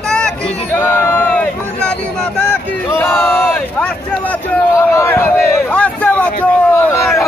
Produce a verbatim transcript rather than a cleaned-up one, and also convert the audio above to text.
রানী মাতা কি জয়। আসছে বছর, আসছে বছর।